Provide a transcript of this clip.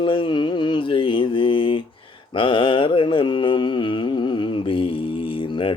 நலஞ்செய்து Naranan Nambi.